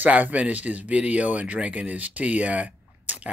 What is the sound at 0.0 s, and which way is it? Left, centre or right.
Speech, right.